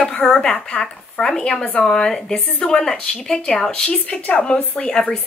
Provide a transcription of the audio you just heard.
Her backpack from Amazon. This is the one that she picked out. She's picked out mostly every